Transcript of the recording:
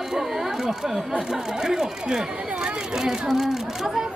좋아요. 그리고 예. 네, 저는 화살.